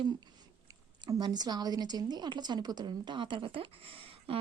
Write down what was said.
మనసులో ఆవేదన చెంది అట్లా చనిపోతాడు అనమాట. ఆ తర్వాత.